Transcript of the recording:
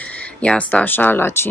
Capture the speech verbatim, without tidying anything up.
Ea stă așa la cinci.